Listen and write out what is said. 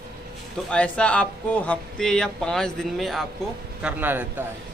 तो ऐसा आपको हफ्ते या 5 दिन में आपको करना रहता है।